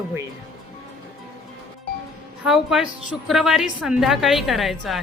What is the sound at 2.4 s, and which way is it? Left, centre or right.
Speech, centre.